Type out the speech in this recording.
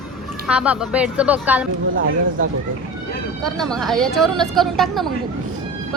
हा बाबा, बेडचं बघ काल. मला हजारच दाखवतो. कर ना मग, याच्यावरूनच करून टाक ना मग बुक.